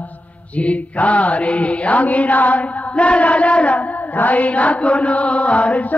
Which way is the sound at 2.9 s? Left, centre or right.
Left.